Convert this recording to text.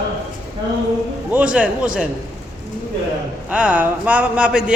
Musen, musen. ما في.